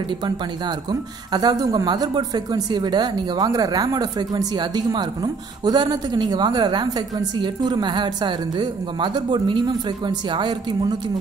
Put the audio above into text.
Depend பண்ணி தான் இருக்கும். அதாவது உங்கள் மதர் போர்ட் ஃப்ரீக்வன்சியை விட நீங்கள் வாங்குற ரேமோட ஃப்ரீக்வன்சி அதிகமாக இருக்கணும். உதாரணத்துக்கு நீங்கள் வாங்குற ரேம் ஃப்ரீக்வன்சி 800 மெகாஹெர்ட்ஸாக இருந்து உங்கள் mother board minimum frequency 1330.